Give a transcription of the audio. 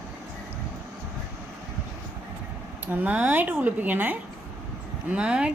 നന്നായിട്ട് കുളിപ്പിക്കണേ, നന്നായിട്ട്.